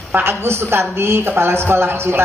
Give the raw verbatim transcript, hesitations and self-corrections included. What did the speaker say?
Pak Agus Sukardi, kepala sekolah kita.